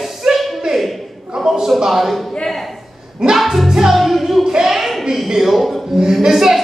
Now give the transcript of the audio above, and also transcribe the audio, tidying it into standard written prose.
Sent me. Come on, somebody. Yes. Not to tell you you can be healed. It says